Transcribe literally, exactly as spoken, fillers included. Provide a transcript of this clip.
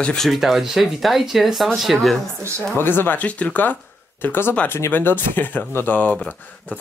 Się przywitała dzisiaj? Witajcie, sama z siebie. Słyszałam, słyszałam. Mogę zobaczyć tylko? Tylko zobaczę, nie będę otwierał. No dobra. To